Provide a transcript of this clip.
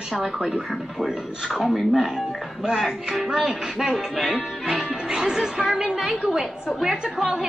Shall I call you Herman? Please, call me Mank. Mank. Mank. Mank. Mank. This is Herman Mankiewicz, but we're to call him.